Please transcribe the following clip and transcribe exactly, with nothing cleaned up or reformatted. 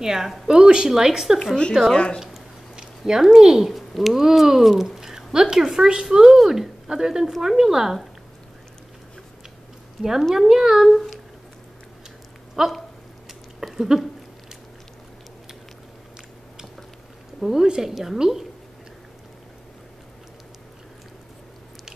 Yeah. Ooh, she likes the food Oh, she's, though. Yes. Yummy. Ooh. Look, your first food other than formula. Yum, yum, yum. Oh. Ooh, is that yummy?